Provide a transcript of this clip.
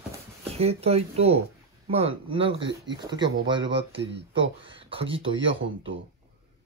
携帯と、まあ、長く行くときはモバイルバッテリーと、鍵とイヤホンと。